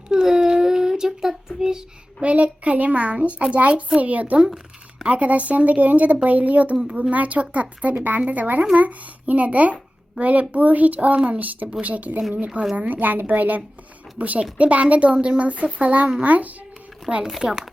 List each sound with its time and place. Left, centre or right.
0.1 s child singing: centre
2.2 s speech: right
9.7 s a sound: right
10.5 s speech: right
17.1 s speech: centre